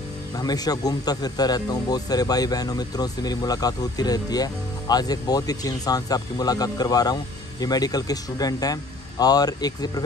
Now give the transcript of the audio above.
मैं हमेशा घूमता फिरता रहता हूँ, बहुत सारे भाई बहनों मित्रों से मेरी मुलाकात होती रहती है। आज एक बहुत ही अच्छे इंसान से आपकी मुलाकात करवा रहा हूँ। ये मेडिकल के स्टूडेंट हैं और एक।